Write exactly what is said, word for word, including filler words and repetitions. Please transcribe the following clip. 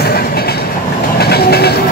(no speech)